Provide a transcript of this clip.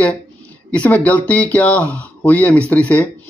है। इसमें गलती क्या हुई है मिस्त्री से?